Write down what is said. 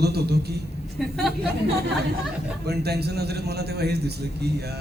होतो की, पण त्यांच्या नजरेत मला तेव्हा हेच दिसलं की या.